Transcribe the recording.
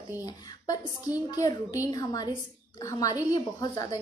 हैं, पर skin care routine हमारे लिए बहुत ज़्यादा।